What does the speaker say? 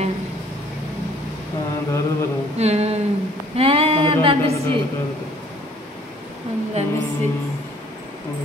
அந்த வருது பாருங்க. வந்துருச்சு. வந்துருச்சு.